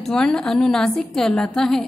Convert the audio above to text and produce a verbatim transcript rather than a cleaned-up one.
वर्ण अनुनासिक कहलाता है।